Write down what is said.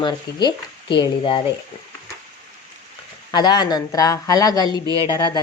ಮಾರ್ಕಿಗೆ ಕೇಳಿದ್ದಾರೆ. ಅದಾದ ನಂತರ ಹಲಗಲಿ ಬೇಡರ.